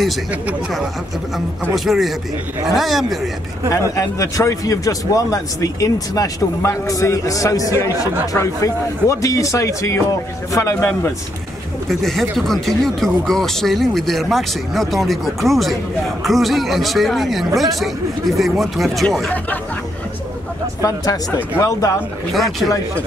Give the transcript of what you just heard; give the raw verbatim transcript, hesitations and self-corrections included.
Amazing. So I, I, I was very happy, and I am very happy. And, and the trophy you've just won, that's the International Maxi Association Trophy. What do you say to your fellow members? That they have to continue to go sailing with their maxi, not only go cruising. Cruising and sailing and racing if they want to have joy. Fantastic. Well done. Congratulations.